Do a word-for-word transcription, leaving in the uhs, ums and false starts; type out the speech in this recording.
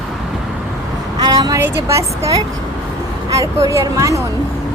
আর আমার এই যে বাসকার্ট আর কোরিয়ার মানুন।